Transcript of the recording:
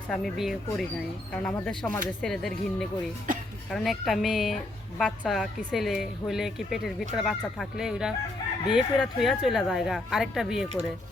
আমি বিয়ে করি নাই, কারণ আমাদের সমাজে ছেলেদের ঘৃণা করি। কারণ একটা মেয়ে বাচ্চা কি ছেলে হইলে কি পেটের ভিতরে বাচ্চা থাকলে ওরা বিয়ে করে থুইয়া চলে যায়গা, আরেকটা বিয়ে করে।